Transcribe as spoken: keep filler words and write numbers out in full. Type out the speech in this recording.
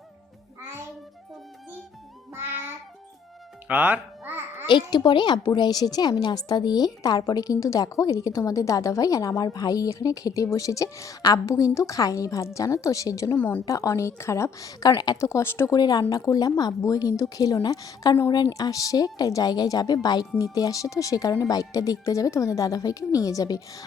আর সবজি ভাত। আর? একটু পরে আব্বুরা এসেছে, আমি নাস্তা দিয়ে তারপরে কিন্তু দেখো এদিকে তোমাদের দাদাভাই আর আমার ভাই এখানে খেতে বসেছে। আব্বু কিন্তু খায়নি ভাত, জানো তো, সেজন্য মনটা অনেক খারাপ, কারণ এত কষ্ট করে রান্না করলাম, আব্বুও কিন্তু খেলো না, কারণ ওরা আসছে একটা জায়গায় যাবে, বাইক নিতে আসছে, তো সে কারণে বাইকটা দেখতে যাবে, তোমাদের দাদাভাইকেও নিয়ে যাবে।